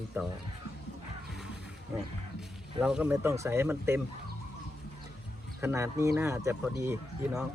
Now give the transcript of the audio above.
ต่อ เราก็ไม่ต้องใส่ให้มันเต็ม ขนาดนี้น่าจะพอดีพี่น้อง